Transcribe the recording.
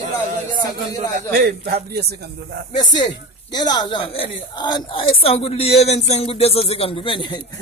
50 dola. Hey, m pa bliye 50 dola. Mesye, gen lajan, veni. A 100 goud li ye, 25 goud, 250 goud, veni.